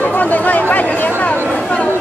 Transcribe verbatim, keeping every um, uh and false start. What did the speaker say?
Cuando no hay baño ni nada.